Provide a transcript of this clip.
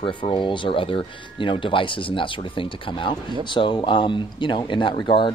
Peripherals or other, devices and that sort of thing to come out. Yep. So, in that regard,